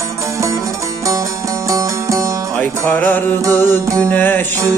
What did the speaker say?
Ay karardı, güneş.